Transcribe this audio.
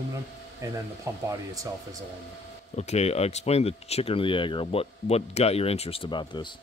And then the pump body itself is aluminum. Okay, explain the chicken or the egg, or what got your interest about this?